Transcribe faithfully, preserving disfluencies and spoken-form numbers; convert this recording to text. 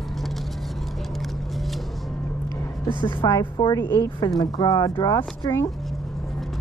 This is five forty-eight for the McGraw drawstring.